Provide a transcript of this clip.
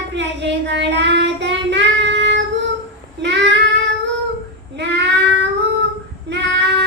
ಪ್ರಜೆಗಳಾದ ನಾವು, ನಾವು, ನಾವು, ನಾವು.